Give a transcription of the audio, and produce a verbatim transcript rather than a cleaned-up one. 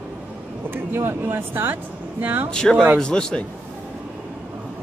Okay. You want you want to start now? Or- Sure, but I was listening.